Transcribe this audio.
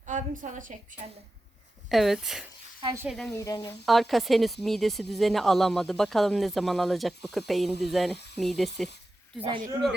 Abim sana çekmiş anne. Evet. Her şeyden iğreniyor. Arkas henüz midesi düzeni alamadı. Bakalım ne zaman alacak bu köpeğin düzeni, midesi. Düzeni.